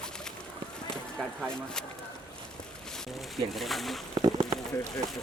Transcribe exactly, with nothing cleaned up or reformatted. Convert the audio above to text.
การใครมา เปลี่ยนกันได้ไหม